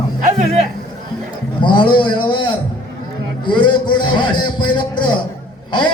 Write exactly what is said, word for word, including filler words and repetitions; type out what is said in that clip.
ಮಾಳು ಯಳವಾರ್ ಇವರು ಕೂಡ ಒಳ್ಳೆಯ ಪೈಲ್ವಾನರು.